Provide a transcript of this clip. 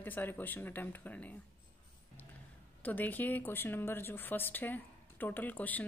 के सारे question attempt करने हैं। तो देखिए क्वेश्चन नंबर जो फर्स्ट है, टोटल क्वेश्चन।